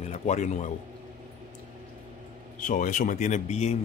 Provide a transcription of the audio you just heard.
El acuario nuevo. So, eso me tiene bien,